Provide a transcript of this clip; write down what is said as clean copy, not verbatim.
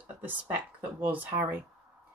At the speck that was Harry.